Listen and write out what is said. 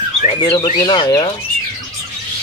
Kayak biru betina ya.